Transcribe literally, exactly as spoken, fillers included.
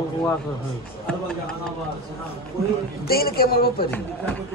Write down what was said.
तीन कैमरा पर।